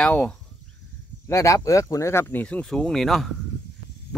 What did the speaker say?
ว ระดับเอิกพุ้นนะครับ นี่สูงๆ นี่เนาะ